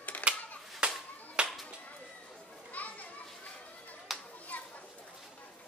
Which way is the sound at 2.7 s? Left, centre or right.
Left.